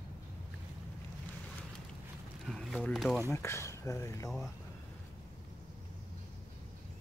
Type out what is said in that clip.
Lo lo max lo.